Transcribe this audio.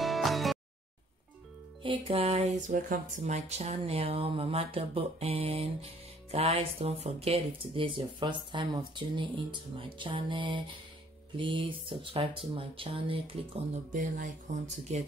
Hey guys, welcome to my channel, Mama Double N. Guys, don't forget, if today is your first time of tuning into my channel, please subscribe to my channel, click on the bell icon to get